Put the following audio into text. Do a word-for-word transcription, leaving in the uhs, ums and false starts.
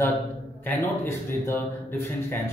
That cannot split the different kinds.